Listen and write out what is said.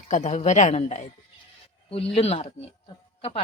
കഥ ഇവരാണ് ഉണ്ടായത്. പുല്ലും നിറഞ്ഞ് ഒക്കെ.